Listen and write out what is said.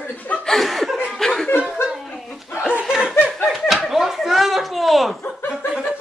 I'm Santa Claus!